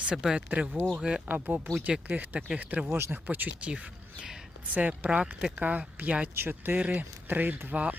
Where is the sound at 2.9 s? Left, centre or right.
Right.